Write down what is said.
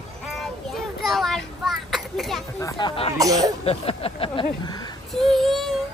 Yeah. Go on back. We definitely saw it.